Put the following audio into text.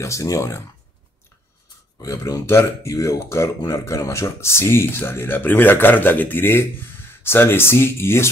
Señora. Voy a preguntar y voy a buscar un arcano mayor. Sí, sale. La primera carta que tiré sale sí y es.